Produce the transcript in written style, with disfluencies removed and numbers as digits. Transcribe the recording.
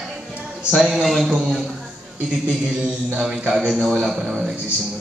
Sayang naman kung ititigil namin kaagad na wala pa naman nagsisimula.